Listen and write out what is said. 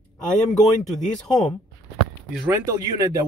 I am going to this home, this rental unit that